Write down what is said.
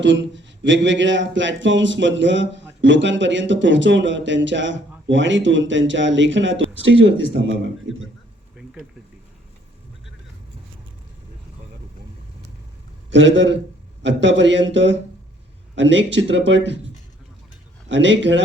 वेगवेगळ्या प्लॅटफॉर्म्समधनं लोकांपर्यंत पोहोचवणं, त्यांच्या वाणीतून, त्यांच्या लेखनातून. स्टेजवरतीच थांबा मॅम इथे. खरं तर आत्तापर्यंत अनेक चित्रपट, अनेक घडा.